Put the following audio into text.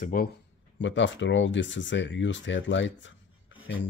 But after all, this is a used headlight and